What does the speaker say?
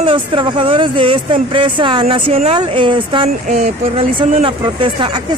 Los trabajadores de esta empresa nacional están pues realizando una protesta. ¿A qué